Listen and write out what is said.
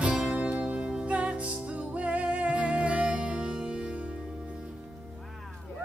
That's the way.